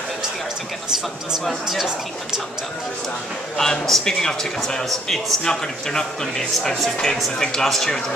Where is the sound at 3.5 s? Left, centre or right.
Centre.